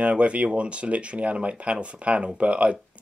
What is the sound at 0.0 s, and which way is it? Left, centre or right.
Speech, right.